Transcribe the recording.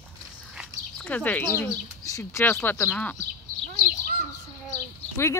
It's because they're eating. She just let them out. We can.